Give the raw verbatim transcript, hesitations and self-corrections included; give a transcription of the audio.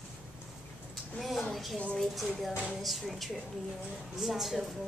Man, I can't wait to go on this free trip we uh, signed up for.